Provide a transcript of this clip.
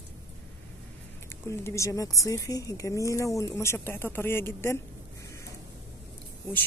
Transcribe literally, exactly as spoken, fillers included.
كل دي بيجامات صيفي جميلة، والقماشة بتاعتها طرية جدا.